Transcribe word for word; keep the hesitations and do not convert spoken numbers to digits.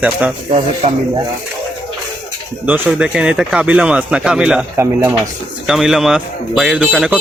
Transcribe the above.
আপনার? এটা আছে কামিলা। দর্শক দেখেন, এটা কাবিলা মাছ না কামিলা? কামিলা মাছ। কামিলা মাছ ভাইয়ের দোকানে কত?